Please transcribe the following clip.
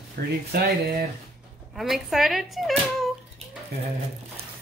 Pretty excited. I'm excited too.